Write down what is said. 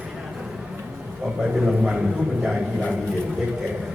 ต่อไปเป็นรางวัลผู้บรรยายกีฬาดีเด่นได้แก่